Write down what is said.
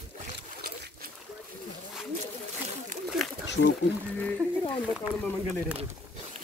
ሾኩ። አሁን በቃ አሁንማ መንገድ ላይ ደረስን።